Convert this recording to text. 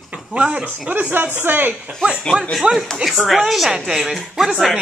What? What does that say? What? Explain that, David. What does that mean?